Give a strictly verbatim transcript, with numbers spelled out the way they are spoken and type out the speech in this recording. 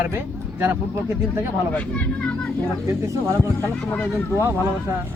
পারবে যারা ফুটবলকে দিল থেকে ভালোবাসে। তোমরা খেলতেছো, ভালো করে খেলো, তোমাদের জন্য দোয়া ভালোবাসা।